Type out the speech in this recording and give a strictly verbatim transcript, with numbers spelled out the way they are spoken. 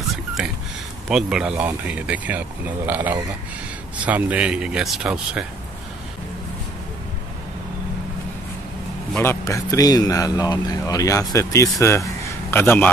सकते हैं। बहुत बड़ा लॉन है ये, देखें आपको नज़र आ रहा होगा। सामने ये गेस्ट हाउस है, बड़ा बेहतरीन लॉन है और यहाँ से तीस कदम।